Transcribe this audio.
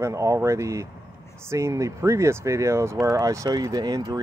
Haven't already seen the previous videos where I show you the injury.